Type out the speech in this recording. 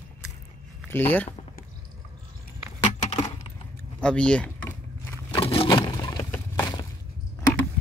Clear. अब ये।